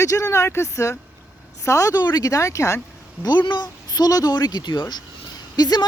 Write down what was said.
Aracının arkası sağa doğru giderken burnu sola doğru gidiyor. Bizim